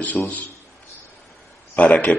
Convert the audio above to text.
Jesús, para que